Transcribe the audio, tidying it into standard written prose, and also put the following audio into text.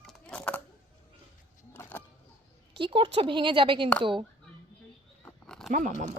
কি করছো, ভেঙে যাবে কিন্তু। মামা মামা।